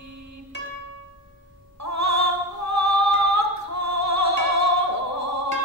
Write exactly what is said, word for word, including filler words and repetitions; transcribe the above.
あ。